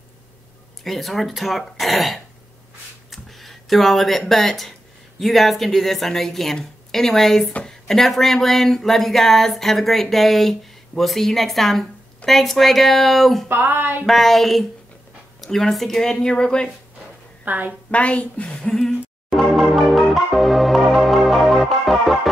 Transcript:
And it's hard to talk through all of it, but you guys can do this. I know you can. Anyways, enough rambling. Love you guys. Have a great day. We'll see you next time. Thanks, Fuego. Bye. Bye. You want to stick your head in here real quick? Bye. Bye.